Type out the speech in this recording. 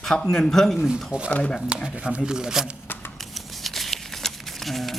พับเงินเพิ่มอีกหนึ่งทบอะไรแบบนี้เดี๋ยวทำให้ดูแล้วกัน